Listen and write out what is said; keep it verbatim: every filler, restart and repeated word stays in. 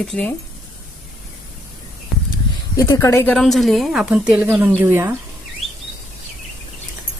घेतले. इथे कढई गरम झाली, आपण तेल घालून घेऊया.